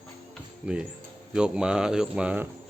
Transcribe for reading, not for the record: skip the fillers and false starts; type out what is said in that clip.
นี่ โยกม้าโยกม้า